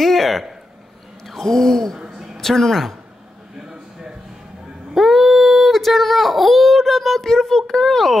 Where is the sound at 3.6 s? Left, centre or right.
Centre.